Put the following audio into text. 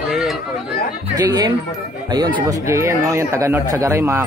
JM po, JM. JM? Ayun, si Boss JM, no? Yan, taga Norzagaray mga